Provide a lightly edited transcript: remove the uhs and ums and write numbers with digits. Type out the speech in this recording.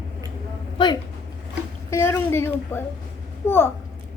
헐. 여러분들 이거 봐요. 우와.